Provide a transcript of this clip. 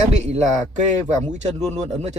Bị là kê và mũi chân luôn luôn ấn vào chân.